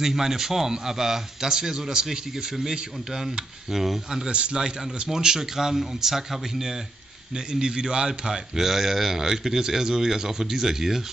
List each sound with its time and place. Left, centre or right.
0.0 s a man's voice: centre
4.3 s a man's voice: right; by 6.8 s centre
7.3 s a man's voice: centre